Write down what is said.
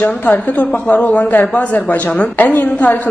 Tarixi torpaqları olan Qərbi Azərbaycanın ən yeni tarixində.